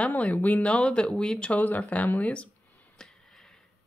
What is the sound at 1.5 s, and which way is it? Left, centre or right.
Speech, left.